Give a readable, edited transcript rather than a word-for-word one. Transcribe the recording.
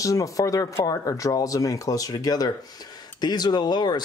Them farther apart or draws them in closer together. These are the lowers.